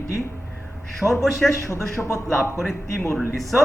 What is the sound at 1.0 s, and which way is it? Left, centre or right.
Speech, centre.